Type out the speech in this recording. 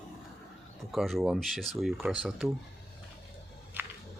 Покажу вам ще свою красоту.